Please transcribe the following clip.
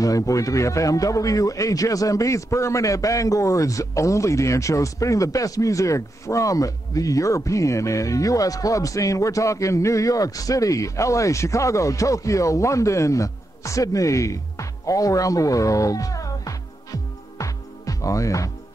9.3 FM, WHSM Beats Per Minute, Bangor's only dance show, spinning the best music from the European and U.S. club scene. We're talking New York City, L.A., Chicago, Tokyo, London, Sydney, all around the world. Oh, yeah.